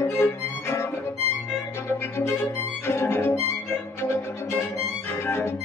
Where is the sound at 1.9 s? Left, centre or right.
Left.